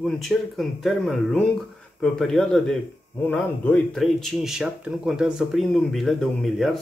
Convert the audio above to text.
Încerc în termen lung, pe o perioadă de un an, 2, 3, 5, 7, nu contează, să prind un bilet de 1 miliard.